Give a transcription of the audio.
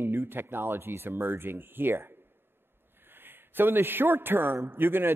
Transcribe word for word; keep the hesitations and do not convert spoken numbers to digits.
New technologies emerging here. So in the short term, you're gonna